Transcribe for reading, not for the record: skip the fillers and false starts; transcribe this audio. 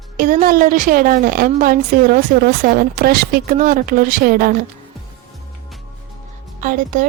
ഇത് നല്ലൊരു ഷെയ്ഡാണ്. M1007 fresh പിക്ക് എന്ന് പറഞ്ഞിട്ടുള്ളൊരു ഷെയ്ഡാണ്. അടുത്തത്.